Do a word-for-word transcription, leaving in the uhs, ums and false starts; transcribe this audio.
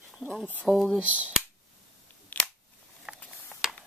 Unfold this.